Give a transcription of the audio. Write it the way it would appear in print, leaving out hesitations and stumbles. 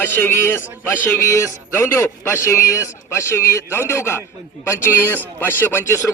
520, 520 जाऊन देऊ. 520, 520 जाऊन देऊ का? 25, 525.